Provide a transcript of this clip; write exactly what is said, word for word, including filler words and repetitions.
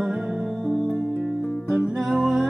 And now.